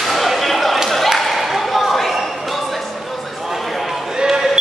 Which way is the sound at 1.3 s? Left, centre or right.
Centre.